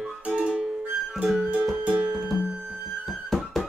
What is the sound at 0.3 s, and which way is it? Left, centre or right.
Music, right.